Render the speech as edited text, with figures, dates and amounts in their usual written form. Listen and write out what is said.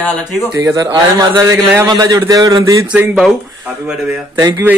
हाल है, ठीक हो? ठीक है सर। आज हमारे साथ एक नया बंदा जुड़ते हुए, रणदीप सिंह बाबू। हैप्पी बर्थडे भैया। Thank you.